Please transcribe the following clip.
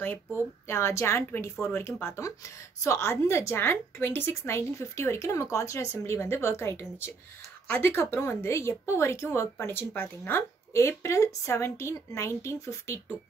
எப்போது? ஜான் 24 வரைக்கும் பார்த்தோம். ஸோ அந்த ஜான் 26, 1950 வரைக்கும் நம்ம கான்ஸ்டிடியூன்ட் அசம்பிளி வந்து ஒர்க் ஆகிட்டு இருந்துச்சு. அதுக்கப்புறம் வந்து எப்போ வரைக்கும் ஒர்க் பண்ணுச்சுன்னு பார்த்தீங்கன்னா, ஏப்ரல் 17, 1952.